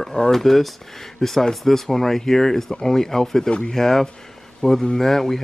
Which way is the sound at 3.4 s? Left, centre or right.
Left.